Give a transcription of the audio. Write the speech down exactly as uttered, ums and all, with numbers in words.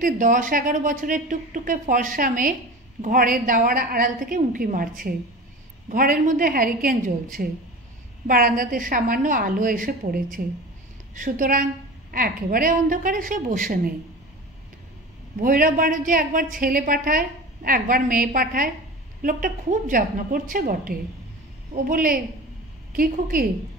দশ এগারো বছরের টুকটুকে ফর্সা মেয়ে ঘরের দাওয়ার আড়াল থেকে উঁকি মারছে। ঘরের মধ্যে হ্যারিকেন জ্বলছে, বারান্দাতে সামান্য আলো এসে পড়েছে, সুতরাং একেবারে অন্ধকারে সে বসে নেই। ভৈরব বাণুজ্যে একবার ছেলে পাঠায়, একবার মেয়ে পাঠায়, লোকটা খুব যত্ন করছে বটে। ও বলে, কি খুকি?